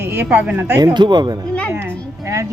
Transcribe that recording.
এ পাবে না, তাই তো? এন্থু পাবে না। হ্যাঁ।